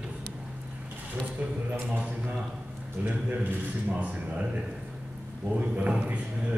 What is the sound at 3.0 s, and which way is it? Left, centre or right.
A man's voice, right.